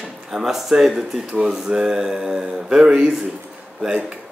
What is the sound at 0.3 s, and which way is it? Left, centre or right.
Mantra, centre.